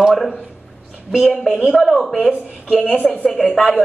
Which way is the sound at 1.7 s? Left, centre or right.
Centre.